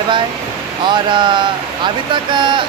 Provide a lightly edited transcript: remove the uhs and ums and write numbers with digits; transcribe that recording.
Bye. और अभी तक।